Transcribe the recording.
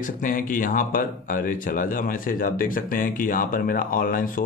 सकते हैं कि यहाँ पर, अरे चला जा मैसेज, आप देख सकते हैं कि यहाँ पर मेरा ऑनलाइन शो।